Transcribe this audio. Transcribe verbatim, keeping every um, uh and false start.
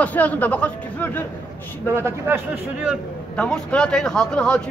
Yazdım, demokrasi küfürdür. Mehmet Akif Ersoy söylüyor. Demokrasi Kıraatay'ın halkın halkı.